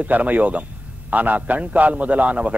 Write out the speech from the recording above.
கர்மயோகம். ஆனா கண் கால் முதலானவர்கள்.